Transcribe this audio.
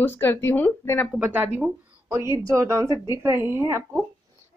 Use करती हूँ, then आपको बता दी हूँ। और ये जोरदान से दिख रहे हैं आपको।